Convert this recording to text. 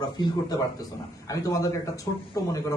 Feel করতে পারতেছো না। আমি তোমাদেরকে একটা ছোট্ট মনে করো।